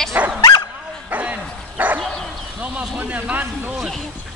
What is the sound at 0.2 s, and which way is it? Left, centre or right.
Dog, right.